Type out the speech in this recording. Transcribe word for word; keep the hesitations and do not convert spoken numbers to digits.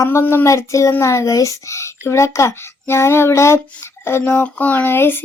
പാമ്പൊന്നും വരത്തില്ലെന്നാണ് guys. ഇവിടെ ഞാനിവിടെ നോക്കുവാണ് ഗൈസ്.